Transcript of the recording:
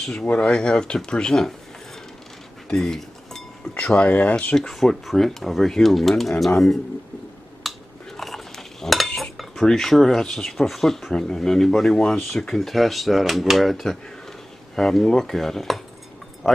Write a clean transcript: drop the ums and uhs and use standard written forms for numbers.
This is what I have to present. The Triassic footprint of a human, and I'm pretty sure that's a footprint, and anybody wants to contest that, I'm glad to have them look at it. I